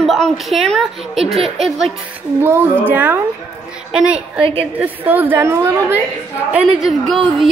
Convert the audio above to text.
But on camera, it like slows down, and it just slows down a little bit, and it just goes.